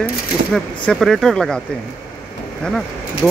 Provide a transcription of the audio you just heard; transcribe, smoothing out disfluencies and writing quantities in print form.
उसमें सेपरेटर लगाते हैं, है ना।